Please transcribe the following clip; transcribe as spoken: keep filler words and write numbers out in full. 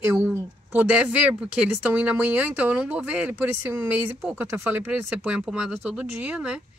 Eu puder ver, porque eles estão indo amanhã, então eu não vou ver ele por esse mês e pouco. Eu até falei pra ele, você põe a pomada todo dia, né?